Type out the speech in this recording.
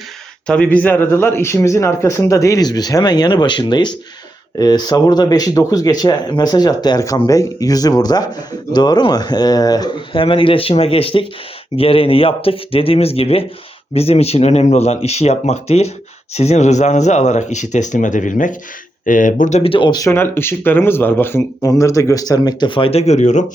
Tabii bizi aradılar. İşimizin arkasında değiliz biz. Hemen yanı başındayız. Sahurda 5'i 9 geçe mesaj attı Erkan Bey. Yüzü burada. Doğru mu? Hemen iletişime geçtik. Gereğini yaptık. Dediğimiz gibi bizim için önemli olan işi yapmak değil, sizin rızanızı alarak işi teslim edebilmek. Burada bir de opsiyonel ışıklarımız var. Bakın onları da göstermekte fayda görüyorum.